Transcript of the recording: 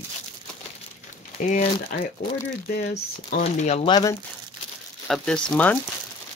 And I ordered this on the 11th of this month.